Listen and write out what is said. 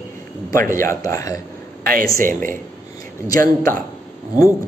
बढ़ जाता है। ऐसे में जनता मूक।